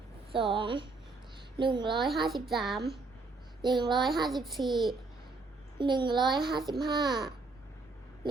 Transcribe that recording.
2 153 154 155.